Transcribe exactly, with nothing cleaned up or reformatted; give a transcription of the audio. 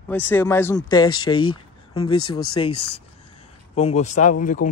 Vai ser mais um teste aí. Vamos ver se vocês vão gostar. Vamos ver como